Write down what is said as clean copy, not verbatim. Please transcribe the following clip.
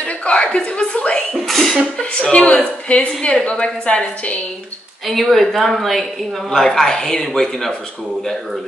To the car because it was late. So, he was pissed. He had to go back inside and change. And you were dumb, like, even more. Like, I hated waking up for school that early.